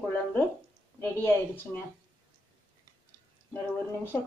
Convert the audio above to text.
குழம்பு ரெடி ஆயிடுச்சுங்க. ஒரு நிமிஷம்.